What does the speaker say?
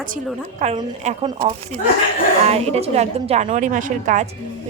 ছিল না, কারণ এখন অফ সিজন, আর এটা ছিল একদম জানুয়ারি মাসের কাজ। তো।